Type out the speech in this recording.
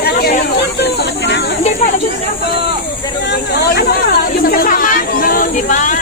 Hindi pa, nagsusunod po. Yung kasama. Di ba?